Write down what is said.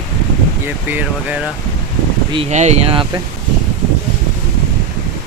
ये पेड़ वगैरह भी है यहाँ पे।